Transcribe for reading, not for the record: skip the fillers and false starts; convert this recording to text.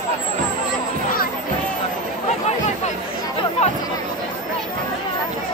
Hai, hai, hai, hai! În față!